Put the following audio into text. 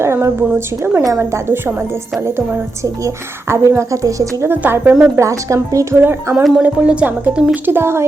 আর আমার বোনও ছিল, মানে আমার দাদুর সমাধিস্থলে তোমার হচ্ছে গিয়ে আবির মাখাতে এসেছিলো। তো তারপর আমার ব্রাশ কমপ্লিট হলো, আর আমার মনে পড়লো যে আমাকে তো মিষ্টি দেওয়া হয়।